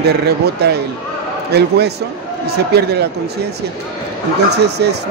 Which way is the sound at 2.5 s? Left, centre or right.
Right.